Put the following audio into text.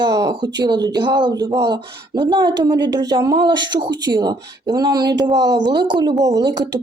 Хотіла, зодягала, взувала. Ну, знаєте, милі друзі, мала що хотіла. І вона мені давала велику любов, велике тепло.